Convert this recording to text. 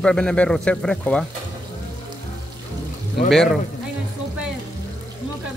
Venden berro fresco, va. Berro. En el súper. Nunca.